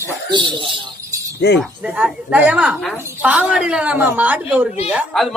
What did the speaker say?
ஏய். ஏமா பாவாடியில நம்ம மாட்டு கவுரு இருக்குங்க. அது.